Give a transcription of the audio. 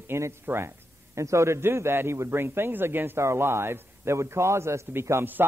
In its tracks. And so to do that, he would bring things against our lives that would cause us to become